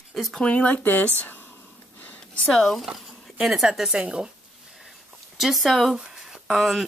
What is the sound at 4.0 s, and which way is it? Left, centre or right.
Speech, centre.